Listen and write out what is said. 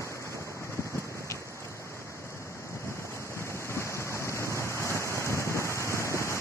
(no speech)